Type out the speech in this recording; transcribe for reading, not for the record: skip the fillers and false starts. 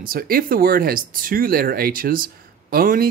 So if the word has two letter H's, only